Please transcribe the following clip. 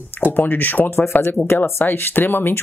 Cupom de desconto vai fazer com que ela saia extremamente